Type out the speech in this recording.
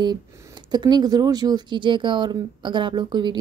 तकनीक ज़रूर यूज़ कीजिएगा। और अगर आप लोग को वीडियो।